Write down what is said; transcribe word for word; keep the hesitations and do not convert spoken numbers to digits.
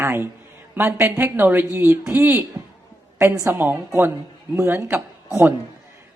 มันเป็นเทคโนโลยีที่ เป็นสมองกลเหมือนกับคน